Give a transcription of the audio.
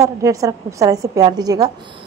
ढेर सारा खूब सारा इसे प्यार दीजिएगा।